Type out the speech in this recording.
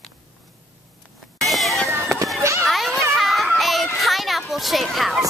I would have a pineapple shaped house.